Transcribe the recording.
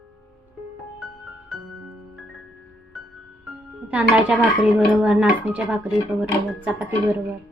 तांदळाच्या भाकरीबरोबर, नाचणीच्या भाकरीबरोबर, चपातीबरोबर.